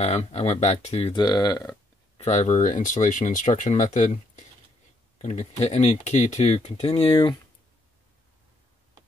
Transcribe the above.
I went back to the driver installation instruction method. Going to hit any key to continue.